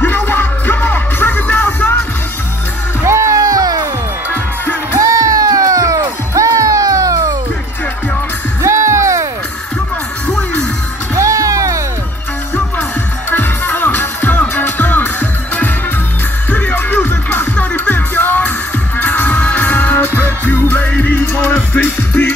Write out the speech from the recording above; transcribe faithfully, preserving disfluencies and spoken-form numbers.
You know what? Come on, break it down, son. Yeah! Oh! Oh! Kick step, y'all. Yeah! Come on, squeeze. Yeah! Come on. Uh, uh, uh. Video music by thirty-fifth, y'all. I bet you ladies wanna see.